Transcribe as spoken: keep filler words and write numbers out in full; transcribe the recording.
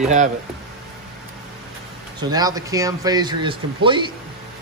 You have it. So now the cam phaser is complete.